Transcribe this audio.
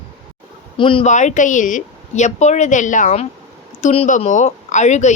உன் வாழ்க்கையில் எப்பொழுதெல்லாம் துன்பமோ அழுகையோ.